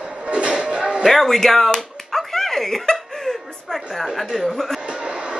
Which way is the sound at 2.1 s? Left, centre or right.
Centre.